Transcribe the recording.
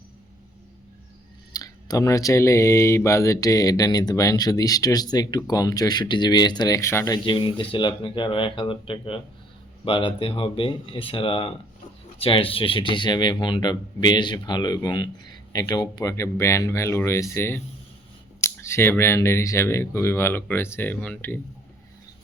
তো আপনারা চাইলে এই বাজেটে এটা নিতে পারেন। শুধু স্টোরেজটা একটু কম, 64 জিবি। এছাড়া 128 জিবি নিতে চাইলে আপনাকে আরও 1000 টাকা বাড়াতে হবে। এছাড়া 4 64 হিসাবে ফোনটা বেশ ভালো এবং একটা ওপ্পো একটা ব্র্যান্ড ভ্যালু রয়েছে, সে ব্র্যান্ডের হিসাবে খুবই ভালো করেছে এই ফোনটি।